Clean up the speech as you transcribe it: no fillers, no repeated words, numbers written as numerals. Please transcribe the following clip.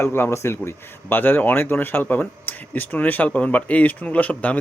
শালগুলো আমরা সেল করি। বাজারে অনেক ধরনের শাল পাবেন, স্টোনের শাল পাবেন, বাট এই স্টোনগুলো সব দামি।